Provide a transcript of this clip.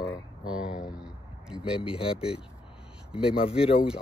You made me happy. You make my videos.